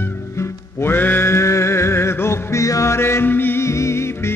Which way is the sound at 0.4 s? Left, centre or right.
Left.